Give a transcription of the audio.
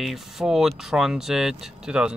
A Ford Transit.